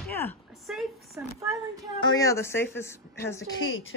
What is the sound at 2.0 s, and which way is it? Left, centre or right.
Speech, centre.